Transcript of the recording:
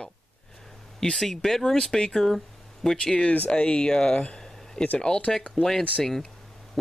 You see bedroom speaker, which is it's an Altec Lansing.